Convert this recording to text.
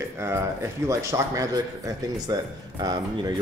If you like shock magic, things that you know,